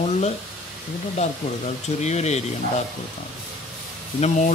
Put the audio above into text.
മുകളിൽ ഇവിടെ ഡാർക്ക് കൊടുക്കാം, ചെറിയൊരു ഏരിയ ഡാർക്ക് കൊടുത്താൽ മതി. പിന്നെ മുകളിൽ.